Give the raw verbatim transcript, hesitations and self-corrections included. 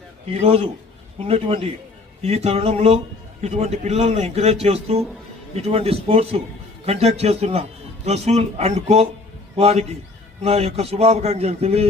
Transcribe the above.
ఈరోజు ఉన్నటువంటి ఈ తరుణంలో ఇటువంటి పిల్లల్ని ఎంకరేజ్ చేస్తూ ఇటువంటి స్పోర్ట్స్ కండక్ట్ చేస్తున్న రసూల్ అండ్ కో వారికి నా యొక్క శుభాకాంక్షలు తెలియ.